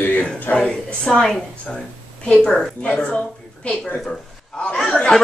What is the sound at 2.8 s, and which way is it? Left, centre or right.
Speech, left.